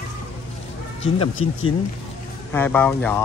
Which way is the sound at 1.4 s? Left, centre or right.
Left.